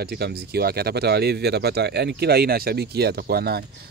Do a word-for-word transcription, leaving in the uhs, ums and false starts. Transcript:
Katika mziki wake atapata walevi, atapata yani kila aina ya shabiki yeye atakuwa naye.